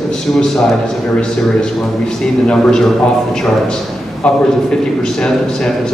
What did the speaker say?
Suicide is a very serious one. We've seen the numbers are off the charts. Upwards of 50% of San Francisco.